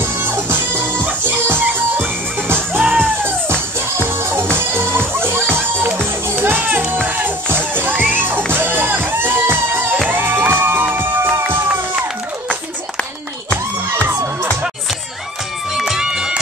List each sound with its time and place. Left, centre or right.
0.0 s music: right
15.7 s run: centre